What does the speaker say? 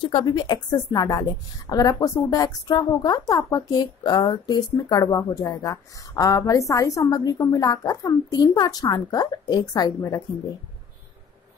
कभी भी एक्सेस ना डालें। अगर आपका सोडा एक्स्ट्रा होगा तो आपका केक टेस्ट में कड़वा हो जाएगा। हमारी सारी सामग्री को मिलाकर हम 3 बार छान कर एक साइड में रखेंगे।